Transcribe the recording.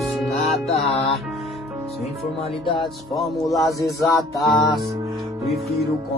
Nada, sem formalidades, fórmulas exatas. Prefiro.